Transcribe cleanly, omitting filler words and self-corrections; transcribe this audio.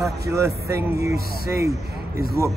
Spectacular thing you see is look.